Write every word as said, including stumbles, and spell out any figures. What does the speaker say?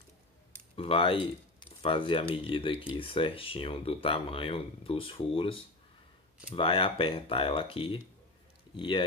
Vai fazer a medida aqui certinho do tamanho dos furos, vai apertar ela aqui e aí.